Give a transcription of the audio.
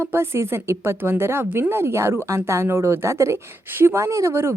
Season 21ರ winner ಯಾರು ಅಂತ ನೋಡೋದಾದರೆ ಶಿವಾನಿರವರು.